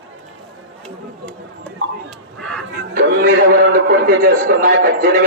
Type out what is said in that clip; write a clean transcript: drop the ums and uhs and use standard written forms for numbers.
9వ round పూర్తి చేసుకున్నాయి. 18.